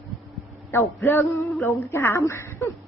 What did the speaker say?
ตกเพลิงลงชาม